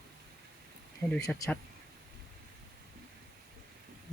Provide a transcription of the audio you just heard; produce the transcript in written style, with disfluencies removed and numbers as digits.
ให้ดูชัดๆ